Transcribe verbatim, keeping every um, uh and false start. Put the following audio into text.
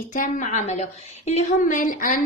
تم عمله، اللي هم ال.